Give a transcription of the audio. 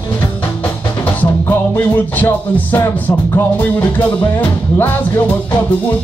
Some call me Woodchopping Sam, some call me with the cutter band. Last girl, I cut the wood.